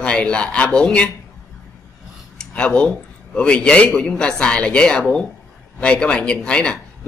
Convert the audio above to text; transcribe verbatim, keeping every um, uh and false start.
Thầy là a bốn nhé, a bốn, bởi vì giấy của chúng ta xài là giấy a bốn. Đây các bạn nhìn thấy nè.